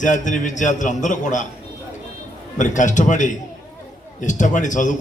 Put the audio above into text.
విద్యార్థిని విద్యార్థులు అందరూ కూడా మరి కష్టపడి ఇష్టపడి చదువు.